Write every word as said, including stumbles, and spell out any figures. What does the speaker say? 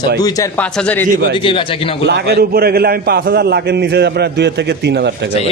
দুই চার পাঁচ হাজার এদিক ওদিকে বেচা কিনা গুলো। লাখের উপরে গেলে আমি পাঁচ হাজার, লাখের নিচে আপনার দুই থেকে তিন হাজার টাকা।